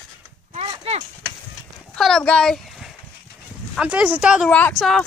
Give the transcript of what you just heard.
Hold up, guys. I'm finna throw the rocks off.